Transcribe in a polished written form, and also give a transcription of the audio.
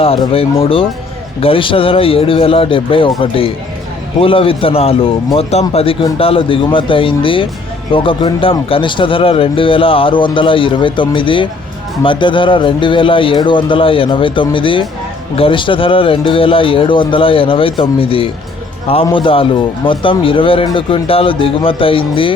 63, గరిష్ట ధర 7071. పూల విత్తనాలు మొత్తం 10 క్వింటాలు దిగుమతి అయింది. ఒక క్వింటం కనిష్ట ధర 2629, మధ్య ధర 2789, గరిష్ట ధర 2789. ఆముదాలు మొత్తం 22 క్వింటాలు దిగుమతి అయింది.